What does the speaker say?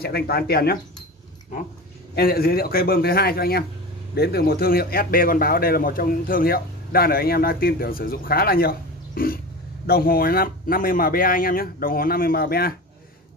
Sẽ thanh toán tiền nhé. Đó. Em sẽ giới thiệu cây bơm thứ hai cho anh em, đến từ một thương hiệu SB con báo. Đây là một trong những thương hiệu đang được anh em đang tin tưởng sử dụng khá là nhiều. Đồng hồ 50 MPa anh em nhé, đồng hồ 50 MPa.